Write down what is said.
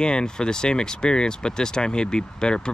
Again for the same experience, but this time he'd be better.